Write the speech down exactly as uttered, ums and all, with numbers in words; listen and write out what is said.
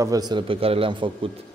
Traversele pe care le-am făcut.